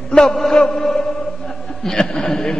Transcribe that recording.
Love ko.